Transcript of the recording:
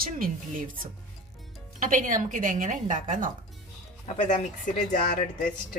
Mint ലീവ്സും. അപ്പോൾ ഇനി നമുക്കിതെങ്ങനെ ഉണ്ടാക്കാൻ നോക്കാം. അപ്പോൾ ഇതാ മിക്സിയുടെ ജാർ എടുത്ത് വെച്ചിട്ടുണ്ട്.